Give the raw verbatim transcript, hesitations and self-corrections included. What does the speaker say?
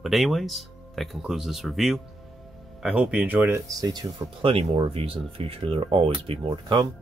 But anyways, that concludes this review. I hope you enjoyed it. Stay tuned for plenty more reviews in the future. There'll always be more to come.